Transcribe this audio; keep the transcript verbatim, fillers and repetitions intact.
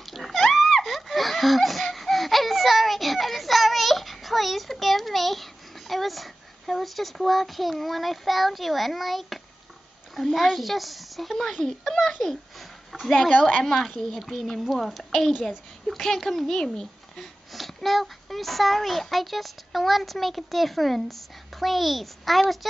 I'm sorry. I'm sorry. Please forgive me. I was I was just working when I found you and like I was just Amati, Amati! Lego and Marty have been in war for ages. You can't come near me. No, I'm sorry. I just I want to make a difference. Please. I was just